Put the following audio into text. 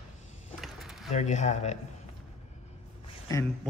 There you have it. And